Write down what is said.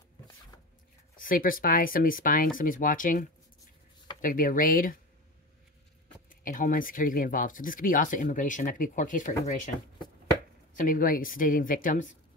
Sleeper spy, somebody's spying, somebody's watching. There could be a raid. And Homeland Security could be involved. So this could be also immigration. That could be a court case for immigration. Somebody going sedating victims.